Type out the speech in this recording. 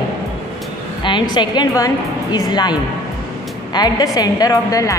And second one is line. At the center of the line.